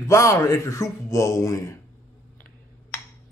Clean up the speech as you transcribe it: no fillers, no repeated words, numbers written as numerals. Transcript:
Violent at the Super Bowl win.